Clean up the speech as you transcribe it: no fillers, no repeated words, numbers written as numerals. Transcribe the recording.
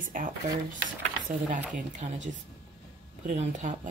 Out first so that I can kind of just put it on top.